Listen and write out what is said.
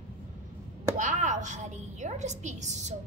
Wow, honey, you're just being so